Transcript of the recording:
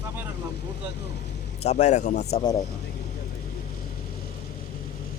চাপাই রাখো মাছ, চাপাই রাখো।